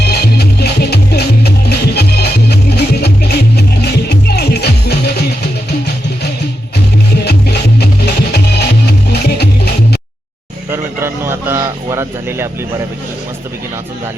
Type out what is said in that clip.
तर मित्रांनो, आता वरात झालेली आहे आपली, बऱ्यापैकी मस्तपैकी नाचून झाले.